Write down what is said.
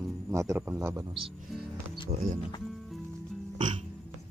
Natira pang labanos. So ayan o.